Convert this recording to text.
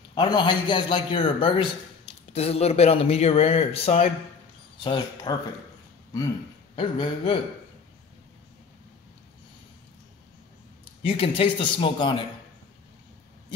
I don't know how you guys like your burgers, but this is a little bit on the medium rare side, so that's perfect. It's really good. You can taste the smoke on it.